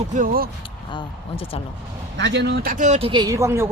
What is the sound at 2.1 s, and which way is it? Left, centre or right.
Speech, right.